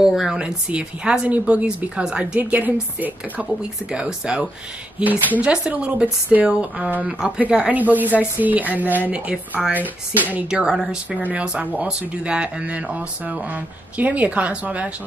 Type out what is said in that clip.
Go around and see if he has any boogies because I did get him sick a couple weeks ago, so he's congested a little bit still. I'll pick out any boogies I see, and then if I see any dirt under his fingernails, I will also do that. And then also, can you hand me a cotton swab actually?